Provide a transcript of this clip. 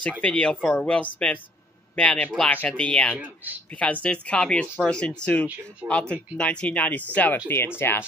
Video for Will Smith's Man in Black at the end, because this copy is first into up to 1997 VHS.